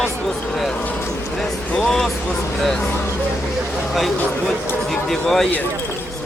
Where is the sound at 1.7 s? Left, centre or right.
Centre.